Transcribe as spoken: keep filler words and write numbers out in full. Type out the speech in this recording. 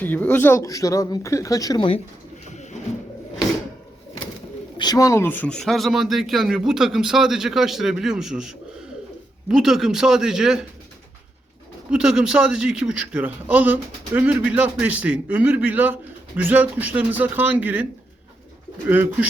Gibi özel kuşlar abim, kaçırmayın. Pişman olursunuz. Her zaman denk gelmiyor. Bu takım sadece kaç lira biliyor musunuz? Bu takım sadece bu takım sadece iki buçuk lira. Alın, ömür billah besleyin. Ömür billah güzel kuşlarınıza kan girin. Ee, kuş